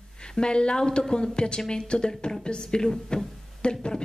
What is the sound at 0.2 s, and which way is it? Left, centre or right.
A woman's voice, left.